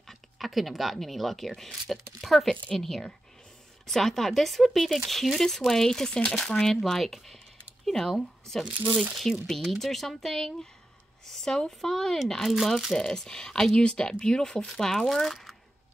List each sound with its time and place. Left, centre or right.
0.1 s speech: centre
9.3 s speech: centre
9.6 s speech: centre
12.4 s speech: centre
12.9 s speech: centre
14.7 s speech: centre